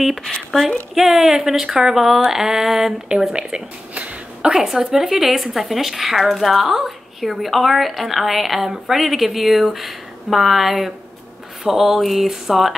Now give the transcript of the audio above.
But yay, I finished Caraval and it was amazing. Okay, so it's been a few days since I finished Caraval. Here we are, and I am ready to give you my fully thought